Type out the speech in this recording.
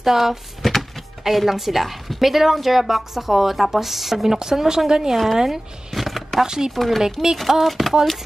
Stuff. Ayan lang sila. May dalawang Durabox ako. Tapos, pag binuksan mo siyang ganyan, actually, puro like makeup, false.